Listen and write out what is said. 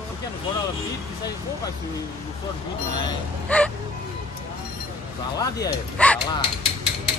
Chicken ঘৰত bit বিচাৰি ক'ত পাইছোঁ, ওচৰত বিট নাই। জ্বালা দিয়ে, জ্বালা।